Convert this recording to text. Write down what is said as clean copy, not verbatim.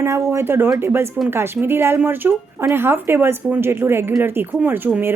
બનાવવું હોય તો 1.5 ટેબલ સ્પૂન કાશ્મીરી લાલ મરચું અને half table spoon જેટલું રેગ્યુલર તીખું મરચું ઉમેરવાનું.